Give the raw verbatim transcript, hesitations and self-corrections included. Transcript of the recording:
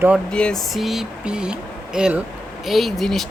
Dot দিয়ে CPL এই জিনিস।